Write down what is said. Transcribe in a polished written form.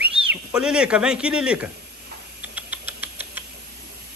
Ô Lilica, vem aqui, Lilica.